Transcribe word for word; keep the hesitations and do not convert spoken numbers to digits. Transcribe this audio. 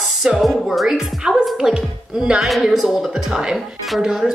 So worried, 'cause I was like nine years old at the time. Our daughter's